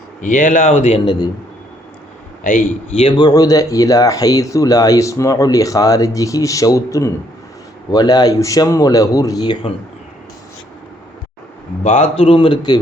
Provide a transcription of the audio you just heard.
ஏழாவது என்னது? ஐ எபுத இலா ஹைசு லா இஸ்மஉ லி ஹாரிஜிஹி ஷௌத்துன் வலா யுஷம்மு லஹு ரீஹுன். பாத்ரூமிற்கு.